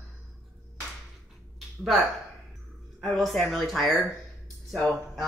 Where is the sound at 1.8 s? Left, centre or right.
Centre.